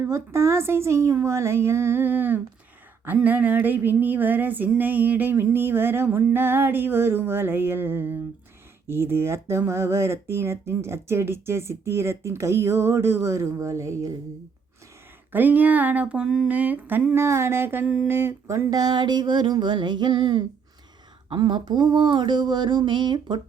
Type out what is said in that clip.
ஒத்தாசை செய்யும் வளையல். அண்ணன் நடை பின்னி வர சின்ன இடை மின்னி வர முன்னாடி வரும் வளையல். இது அத்தமவ ரத்தினத்தின் அச்சடிச்ச சித்திரத்தின் கையோடு வரும் வளையல். கல்யாண பொண்ணு கண்ணான கண்ணு கொண்டாடி வரும் வளையல். அம்மா பூவோடு வருமே.